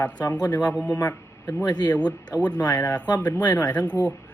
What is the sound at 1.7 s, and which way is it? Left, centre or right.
Speech, left.